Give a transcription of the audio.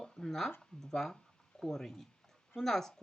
На два корені. У нас